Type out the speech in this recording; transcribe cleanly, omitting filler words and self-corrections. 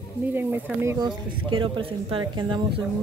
Miren, mis amigos, les quiero presentar que andamos en un